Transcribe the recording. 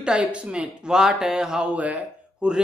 Types में, वाट है, how है, हुर्रे।